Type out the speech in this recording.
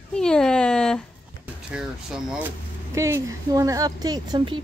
Yeah. Tear some out. Okay, you want to update some people?